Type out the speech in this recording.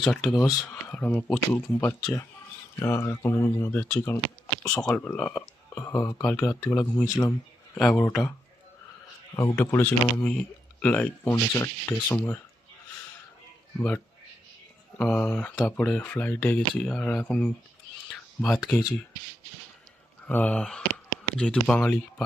4:10, আর আমার প্রচুর ঘুম পাচ্ছে। আর এখন আমি ঘুমাতে যাচ্ছি, কারণ সকালবেলা কালকে রাত্রিবেলা ঘুমিয়েছিলাম 11টা, আর উঠে পড়েছিলাম আমি লাইক 3:45-এর সময়। বাট তারপরে ফ্লাইটে গেছি, আর এখন ভাত খেয়েছি। যেহেতু বাঙালি।